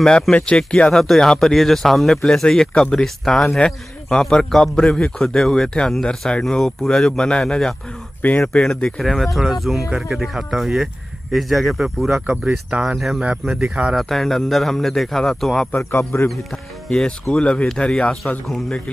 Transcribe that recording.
Map में check किया था तो यहाँ पर ये जो सामने प्लेस है ये कब्रिस्तान है। वहाँ पर कब्र भी खुदे हुए थे अंदर साइड में, वो पूरा जो बना है ना जहाँ पेड़ पेड़ दिख रहे हैं, मैं थोड़ा जूम करके दिखाता हूँ। ये इस जगह पे पूरा कब्रिस्तान है, मैप में दिखा रहा था। एंड अंदर हमने देखा था तो वहाँ पर कब्र भी था। ये स्कूल अभी इधर ही आसपास घूमने के।